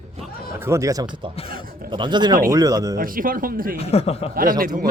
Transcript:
아, 그건 네가 잘못했다. 나 남자들이랑 어울려 나는. 아니 씨발놈들이 나랑 내 잘못한 거야.